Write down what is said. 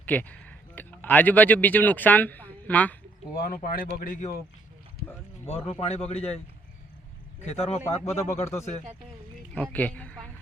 Okay, આજુબાજુ બીજું નુકસાનમાં? કૂવાનું પાણી બગડી ગયું, બોરનું પાણી બગડી જાય, ખેતરમાં પાક બધો બગડતો છે. ઓકે.